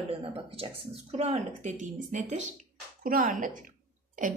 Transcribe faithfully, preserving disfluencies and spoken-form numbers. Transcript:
Ağırlığına bakacaksınız. Kuru ağırlık dediğimiz nedir? Kuru ağırlık.